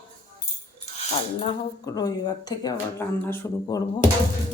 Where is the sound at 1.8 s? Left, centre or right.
Centre.